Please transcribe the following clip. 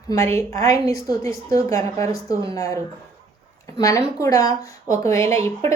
మరి ఆయన్ని స్తుతిస్తూ ఘనపరుస్తూ ఉన్నారు. మనం కూడా ఒకవేళ ఇప్పటి